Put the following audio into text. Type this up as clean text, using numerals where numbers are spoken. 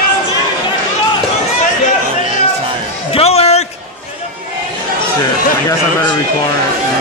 Go, Eric! Shit, I guess I better be quiet.